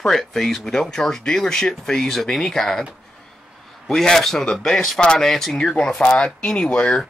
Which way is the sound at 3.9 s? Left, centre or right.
Centre.